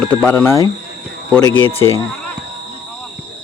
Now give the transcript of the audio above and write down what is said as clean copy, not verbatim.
করতে পারে নাই, পড়ে গিয়েছে।